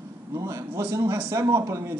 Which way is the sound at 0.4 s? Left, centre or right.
Right.